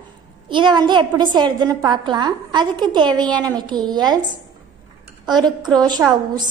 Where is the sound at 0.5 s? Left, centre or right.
Centre.